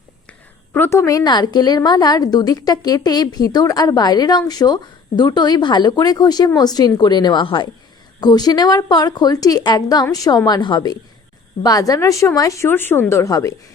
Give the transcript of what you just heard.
প্রথমে নারকেলের মালার দুদিকটা কেটে ভিতর আর বাইরের অংশ দুটোই ভালো করে ঘষে মসৃণ করে নেওয়া হয়। ঘষে নেওয়ার পর খোলটি একদম সমান হবে, বাজানোর সময় সুর সুন্দর হবে।